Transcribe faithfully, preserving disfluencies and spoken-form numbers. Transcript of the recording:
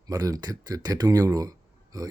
말하자면 대, 대통령으로.